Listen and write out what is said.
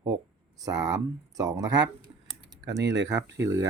6 3 2 นะครับ ก็นี่เลยครับที่เหลือ